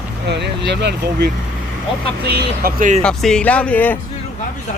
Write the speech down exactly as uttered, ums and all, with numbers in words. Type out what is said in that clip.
เออเนี่ยเรียนว่า four wheel อ๋อขับสี่ ขับสี่ ขับสี่อีกแล้วพี่เอ ที่ลูกค้าพี่สัน